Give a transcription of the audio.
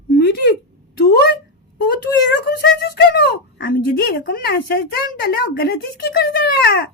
মিটি, তুই? ও, তুই এরকম সাজছিস কেন? আমি যদি এরকম না সাজতাম তাহলে অজ্ঞান হতিস কি করে তারা?